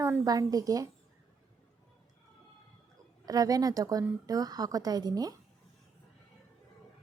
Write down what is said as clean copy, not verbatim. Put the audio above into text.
ಒಂದು ಬಾಣಲಿಗೆ ರವೆನ ತಗೊಂಡು ಹಾಕೋತಾ ಇದ್ದೀನಿ.